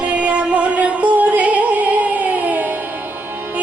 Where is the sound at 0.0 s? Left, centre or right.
Right.